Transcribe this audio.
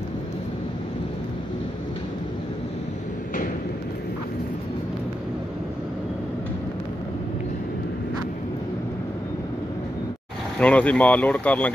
ہن اسیں مال لوڈ کرن لگے۔